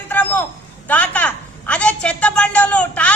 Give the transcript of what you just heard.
సాయంత్రము దాకా. అదే చెత్త బండలు.